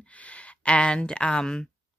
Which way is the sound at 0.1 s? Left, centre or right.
Left.